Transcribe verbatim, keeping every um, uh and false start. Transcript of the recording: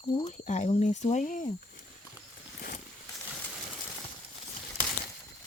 อุ้ยอายบางเนี่ยสวยแฮง